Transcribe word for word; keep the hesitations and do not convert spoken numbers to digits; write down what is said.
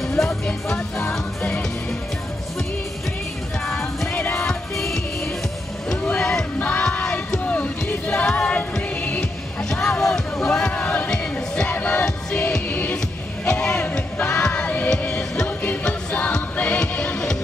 Looking for something. Sweet dreams are made of these. Who am I to disagree? I travel the world in the seven seas. Everybody's looking for something.